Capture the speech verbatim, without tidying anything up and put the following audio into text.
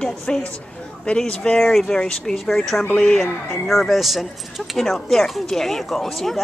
That face. But he's very, very, he's very trembly and, and nervous, and, you know, there, there you go. See that?